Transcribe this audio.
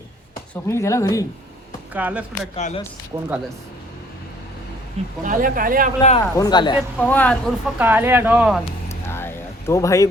स्वप्नील गेला घरी. कालच कुठे कालच? कोण कालस? काल्या, काल्या आपला. कोण काल्या? संकेत पवार उर्फ काल्या डॉन. तो भाई.